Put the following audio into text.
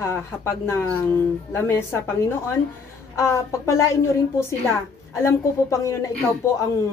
Hapag ng lamesa, Panginoon. Pagpalain niyo rin po sila. Alam ko po, Panginoon, na ikaw po ang